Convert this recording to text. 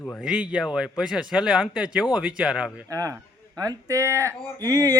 હરી ગયા હોય પછી છેલ્લે અંતે કેવો વિચાર આવે? હા, અંતે ઈ.